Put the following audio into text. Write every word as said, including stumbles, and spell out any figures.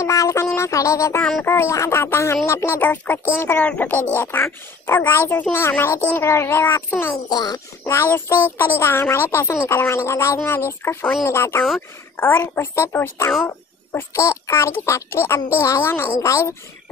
Balcony में खड़े थे तो हमको याद आता है हमने अपने दोस्त को तीन करोड़ रुपए दिया था। तो गाइस उसने हमारे तीन करोड़ रुपए वापस नहीं किए हैं। गाइस उससे एक तरीका है हमारे पैसे निकलवाने का। गाइस मैं अभी उसको फोन मिलाता हूँ और उससे पूछता हूँ उसके कार की फैक्ट्री अब भी है या नहीं। गाइस।